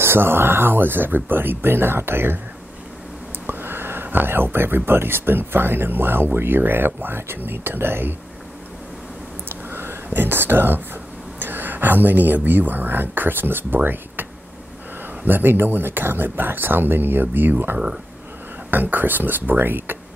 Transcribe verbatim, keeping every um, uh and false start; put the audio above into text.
So how has everybody been out there? I hope everybody's been fine and well where you're at watching me today and stuff. How many of you are on Christmas break? Let me know in the comment box how many of you are on Christmas break.